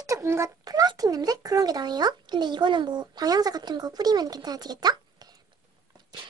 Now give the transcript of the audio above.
살짝 뭔가 플라스틱 냄새? 그런 게 나네요. 근데 이거는 뭐 방향제 같은 거 뿌리면 괜찮아지겠죠?